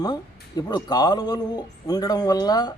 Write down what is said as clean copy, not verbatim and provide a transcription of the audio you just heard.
ఇప్పుడు కాలువలు ఉండడం వల్ల.